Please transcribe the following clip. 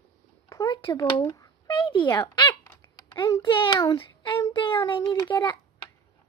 Portable radio. Ah! I'm down. I'm down. I need to get up.